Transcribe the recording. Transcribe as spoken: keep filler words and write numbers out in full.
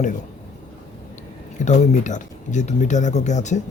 পনেরো। এটা হবে মিটার, যেহেতু মিটার এককে আছে।